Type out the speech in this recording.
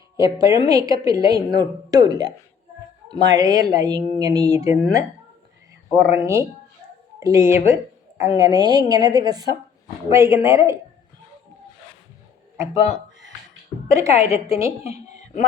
എപ്പോഴും മേക്കപ്പ് ഇല്ല, ഇന്നൊട്ടുമില്ല. മഴയല്ല, ഇങ്ങനെ ഇരുന്ന് ഉറങ്ങി ലീവ്, അങ്ങനെ ഇങ്ങനെ ദിവസം വൈകുന്നേരമായി. അപ്പോൾ ഒരു കാര്യത്തിന്.